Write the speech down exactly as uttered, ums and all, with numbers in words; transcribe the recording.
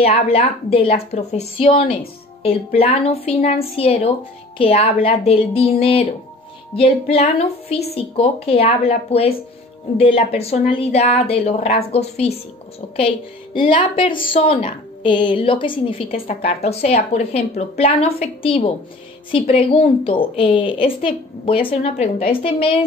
Habla de las profesiones, el plano financiero que habla del dinero y el plano físico que habla pues de la personalidad, de los rasgos físicos, ¿ok? La persona, eh, lo que significa esta carta, o sea, por ejemplo, plano afectivo. Si pregunto, eh, este, voy a hacer una pregunta, este mes